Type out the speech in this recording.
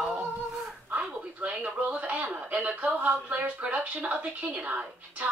I will be playing the role of Anna in the Quahog Players production of The King and I.